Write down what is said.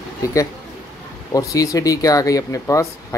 ठीक है। और सी से डी क्या आ गई अपने पास?